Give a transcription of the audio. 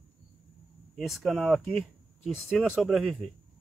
Esse canal aqui te ensina a sobreviver.